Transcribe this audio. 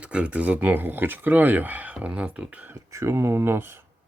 Відкрити з одного хоч краю. Вона тут в чому у нас?